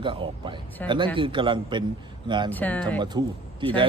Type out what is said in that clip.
ก็ออกไป ใช่ อันนั้นคือกำลังเป็นงานของ ใช่ ธรรมทูตที่ได้